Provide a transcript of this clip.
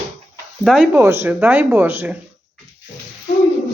Дай Боже, дай Боже.